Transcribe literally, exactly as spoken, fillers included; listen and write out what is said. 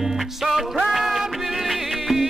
So proud we live.